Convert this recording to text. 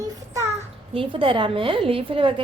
Leaf തരാമേ. ലീഫിൽ വെക്കാൻ.